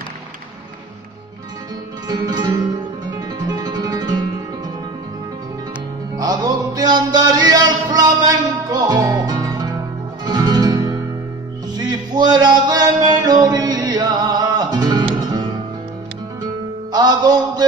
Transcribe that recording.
¿A dónde andaría el flamenco si fuera de minoría? ¿A dónde